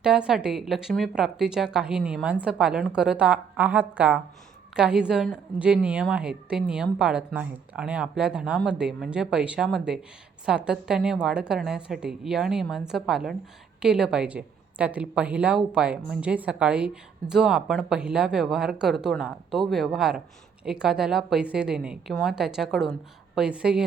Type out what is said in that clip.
त्यासाठी लक्ष्मी प्राप्तीच्या काही नियमांचं पालन करत आहात का? काही जण जे नियम आहेत ते नियम पाळत नाहीत आणि आपल्या धनामध्ये म्हणजे पैशामध्ये सातत्याने वाढ करण्यासाठी या नियमांचं पालन केलं पाहिजे. त्यातील पहिला उपाय म्हणजे सकाळी जो आपण पहिला व्यवहार करतो ना, तो व्यवहार एखाद्याला पैसे देणे किंवा त्याच्याकडून पैसे.